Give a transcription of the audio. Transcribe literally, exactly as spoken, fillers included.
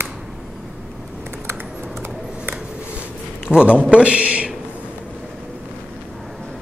Vou dar um push.